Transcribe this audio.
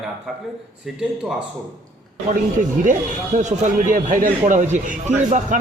না থাকলে সেটাই তো আসল। রেকর্ডিংকে ঘিরে সোশ্যাল মিডিয়ায় ভাইরাল করা হয়েছে, কে বা কারা?